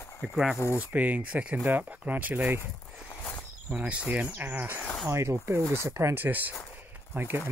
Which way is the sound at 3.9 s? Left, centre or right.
Centre.